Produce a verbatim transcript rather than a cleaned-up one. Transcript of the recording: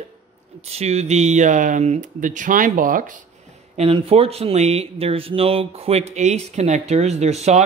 To the, um, the chime box, and unfortunately there's no quick ace connectors. They're soldered.